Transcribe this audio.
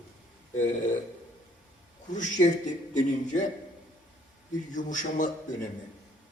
Kruşçev denince bir yumuşama dönemi.